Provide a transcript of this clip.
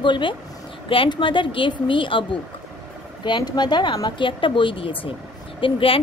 বলবে? Grandmother gave me a book. Grandmother আমাকে একটা বই দিয়েছে। দেন।